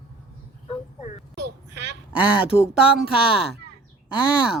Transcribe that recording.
องศา6ครับ ถูกต้องค่ะ อ้าว